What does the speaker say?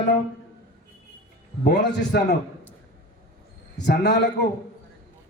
Bonus ఇస్తాను. సన్నాలకు.